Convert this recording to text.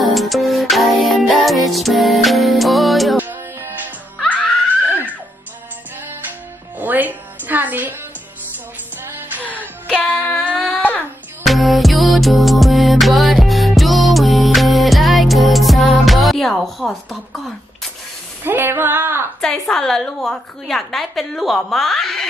I am the rich man. Oh, you. โอ้ยท่านี้ แก You doing, but doing it like a tomboy. เดี๋ยวขอ stop ก่อน เท่มาก ใจสั่นละลัว คืออยากได้เป็นหลัวมาก